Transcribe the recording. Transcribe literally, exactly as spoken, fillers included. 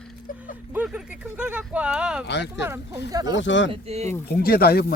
뭘 그렇게 큰 걸 갖고 와. 아니, 조그마한 봉지 하나 옷은 갖고 오면 되지. 봉지에다 해보면.